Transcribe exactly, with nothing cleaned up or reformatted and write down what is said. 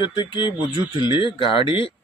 ଯେତିକି ବୁଝୁଥିଲି ଗାଡ଼ି।